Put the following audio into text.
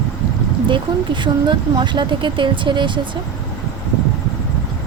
দেখুন কি সুন্দর মশলা থেকে তেল ছেড়ে এসেছে।